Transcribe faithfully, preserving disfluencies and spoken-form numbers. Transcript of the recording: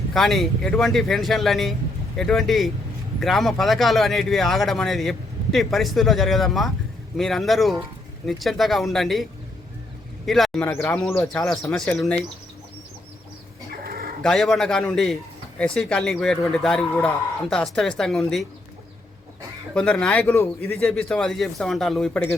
కానీ ఎటువంటి పెన్షన్లని, ఎటువంటి గ్రామ పథకాలు అనేటివి ఆగడం అనేది ఎట్టి పరిస్థితుల్లో జరగదమ్మా. మీరందరూ నిశ్చింతగా ఉండండి. ఇలా మన గ్రామంలో చాలా సమస్యలు ఉన్నాయి. గాయబండ కానుండి ఎస్సీ కాలనీకి పోయేటువంటి దారి కూడా అంత అస్తవ్యస్తంగా ఉంది. కొందరు నాయకులు ఇది చేపిస్తాం, అది చేపిస్తాం అంటారు. ఇప్పటికి.